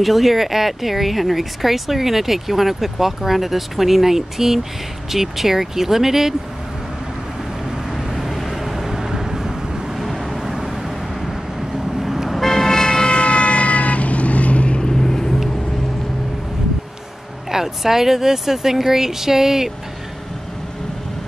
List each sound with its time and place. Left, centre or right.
0.0 s speech: centre
8.1 s vehicle: centre
12.0 s vehicle: centre; by 14.8 s left
14.8 s vehicle: centre
17.5 s speech: centre